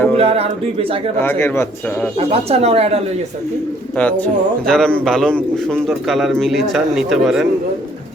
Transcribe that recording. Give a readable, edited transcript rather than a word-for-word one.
ওগুলো আর আরো দুই বেচ আগের বাচ্চা। আগের বাচ্চা। আর বাচ্চা না, ওরা অ্যাডাল্ট হয়ে গেছে আর কি। আচ্ছা, যারা ভালো সুন্দর কালার মিলি চান নিতে পারেন।